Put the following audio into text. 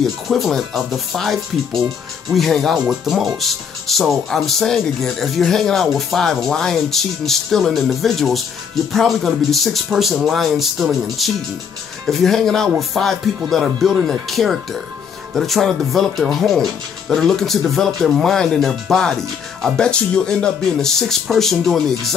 Equivalent of the 5 people we hang out with the most. So I'm saying again, if you're hanging out with 5 lying, cheating, stealing individuals, you're probably going to be the 6th person lying, stealing, and cheating. If you're hanging out with 5 people that are building their character, that are trying to develop their home, that are looking to develop their mind and their body, I bet you you'll end up being the 6th person doing the exact